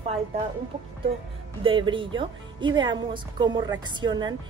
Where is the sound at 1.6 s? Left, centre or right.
Centre.